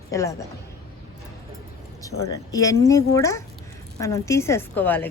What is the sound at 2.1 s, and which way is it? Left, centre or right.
Speech, left.